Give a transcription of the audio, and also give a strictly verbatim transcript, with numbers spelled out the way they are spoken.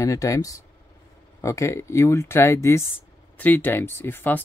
Many times. Okay, you will try this three times. If first